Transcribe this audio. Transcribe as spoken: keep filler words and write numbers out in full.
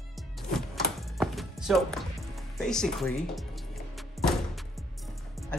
So basically, I